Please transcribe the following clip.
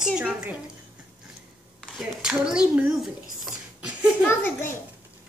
Strong grape. You're totally moveless. Smells great.